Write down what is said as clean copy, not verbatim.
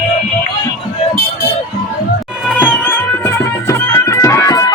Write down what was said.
(no speech)